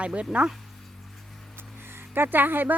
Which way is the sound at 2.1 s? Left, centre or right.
Right.